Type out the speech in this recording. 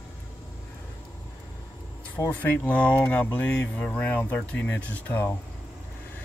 It's 4 feet long, I believe around 13 inches tall.